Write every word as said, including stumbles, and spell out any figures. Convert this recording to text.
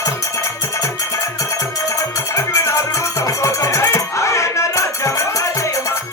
అగ్నినాథుడు సంతోషం. రాజ్యమున్న జయమ.